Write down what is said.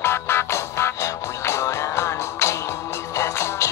Well, you're an untamed youth, that's.